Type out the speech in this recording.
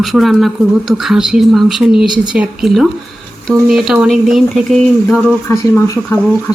রান্না করব। তো খাসির মাংস নিয়ে এসেছে 1 কিলো। তো মেয়েটা অনেক দিন থেকেই ধরো খাসির মাংস খাবো।